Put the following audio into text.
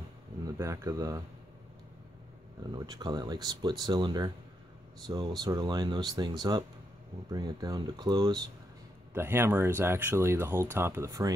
In the back of the, I don't know what you call that, like split cylinder. So we'll sort of line those things up. We'll bring it down to close. The hammer is actually the whole top of the frame.